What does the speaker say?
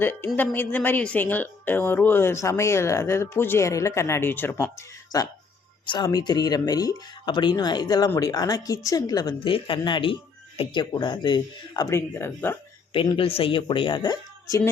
இந்த மாதிரி விஷயங்கள். சமையல், அதாவது பூஜை அறையில் கண்ணாடி வச்சுருப்போம், சாமி தெரிகிற மாரி அப்படின்னு இதெல்லாம் முடியும். ஆனால் கிச்சனில் வந்து கண்ணாடி வைக்கக்கூடாது அப்படிங்கிறது தான் பெண்கள் செய்யக்கூடியாத சின்ன.